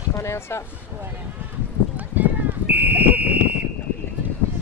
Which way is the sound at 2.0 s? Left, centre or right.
Right.